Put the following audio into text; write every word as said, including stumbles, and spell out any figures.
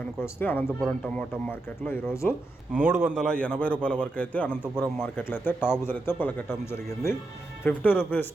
వస్తే అనంతపురం టమోటా మార్కెట్లో ఈరోజు మూడు వందల ఎనభై రూపాయల వరకు అయితే అనంతపురం మార్కెట్లో అయితే టాప్ ధర అయితే పలకటం జరిగింది. Fifty rupees.